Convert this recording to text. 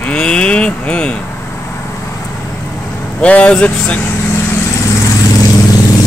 Mm-hmm. Well, that was interesting.